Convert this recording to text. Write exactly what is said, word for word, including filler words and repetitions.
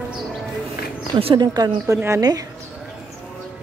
Unsa din kanto ni ani?